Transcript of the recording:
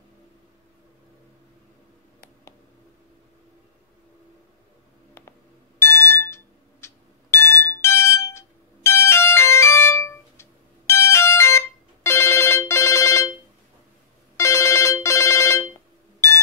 (no speech)